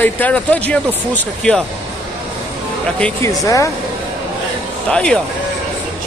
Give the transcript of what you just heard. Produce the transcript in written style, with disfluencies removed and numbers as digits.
A interna todinha do Fusca aqui, ó. Pra quem quiser, tá aí, ó.